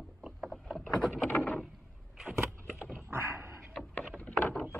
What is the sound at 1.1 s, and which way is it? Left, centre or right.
Rowboat, centre.